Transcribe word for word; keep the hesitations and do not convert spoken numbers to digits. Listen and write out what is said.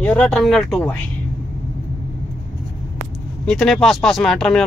ये रहा terminal to भाई, इतने पास पास में है टर्मिनल।